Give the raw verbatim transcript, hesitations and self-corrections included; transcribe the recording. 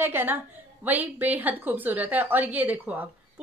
है ना, वही बेहद खूबसूरत है। और ये देखो आप।